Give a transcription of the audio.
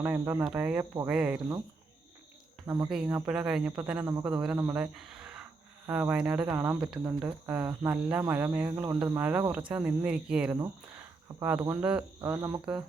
എന്തോ നിറയെ പുകയായിരുന്നു. നമുക്ക് ഈങ്ങാപ്പുഴ കഴിഞ്ഞപ്പോൾ തന്നെ നമുക്ക് ദൂരെ നമ്മുടെ വയനാട് കാണാൻ പറ്റുന്നുണ്ട്. നല്ല മഴമേഘങ്ങളുണ്ട്. മഴ കുറച്ച് നിന്നിരിക്കുകയായിരുന്നു. അപ്പോൾ അതുകൊണ്ട് നമുക്ക്.